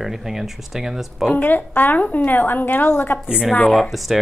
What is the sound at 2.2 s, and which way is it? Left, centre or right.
A woman's voice, left.